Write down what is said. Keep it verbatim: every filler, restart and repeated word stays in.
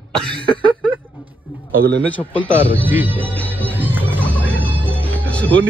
अगले ने चप्पल तार रखी। वो।